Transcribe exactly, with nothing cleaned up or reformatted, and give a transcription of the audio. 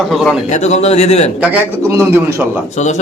জোড়া নিলে। এত কম দামে দিয়ে দিবেন? কাকা, একদম কম দাম দিব ইনশাল্লাহ। সো দর্শক।